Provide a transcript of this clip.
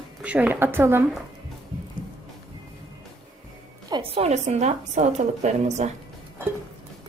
Şöyle atalım. Evet, sonrasında salatalıklarımızı.